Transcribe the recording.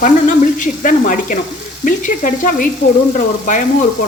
பண்ணணும்னா milk shake தான் நம்ம அடிக்கணும். மில்க் ஷேக் அடித்தா வெயிட் போடுன்ற ஒரு பயமும் இருக்கும்.